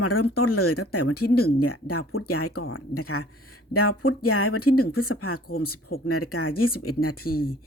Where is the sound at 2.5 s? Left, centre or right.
Left.